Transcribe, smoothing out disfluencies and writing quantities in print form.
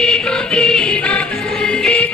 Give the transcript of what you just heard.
কি বা।